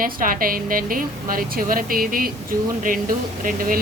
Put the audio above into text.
Start అయిందండి. మరి చివరి తేదీ జూన్ 2, 2000.